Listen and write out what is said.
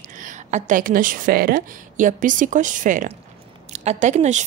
A tecnosfera e a psicosfera. A tecnosfera